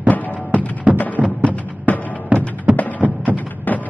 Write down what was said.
(no speech)